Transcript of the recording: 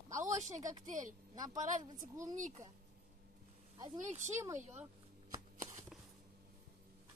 Молочный коктейль. Нам понадобится клубника. Измельчим ее.